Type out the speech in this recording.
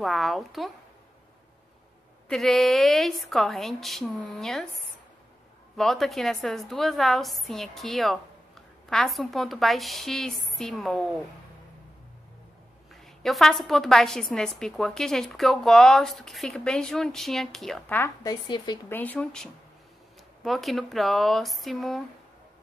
Alto. Três correntinhas. Volto aqui nessas duas alcinhas aqui, ó. Faço um ponto baixíssimo. Eu faço ponto baixíssimo nesse picô aqui, gente, porque eu gosto que fique bem juntinho aqui, ó, tá? Dá esse efeito bem juntinho. Vou aqui no próximo.